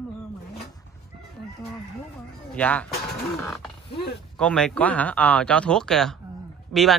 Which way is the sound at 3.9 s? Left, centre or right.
Left.